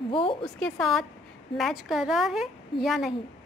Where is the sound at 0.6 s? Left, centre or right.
Centre.